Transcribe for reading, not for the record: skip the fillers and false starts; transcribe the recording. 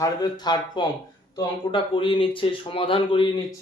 ভার্বের third form. তো অঙ্কটা করিয়ে নিচ্ছে, সমাধান করিয়ে নিচ্ছে।